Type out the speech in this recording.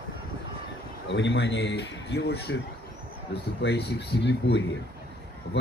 Внимание девушек, выступающих в семиборье.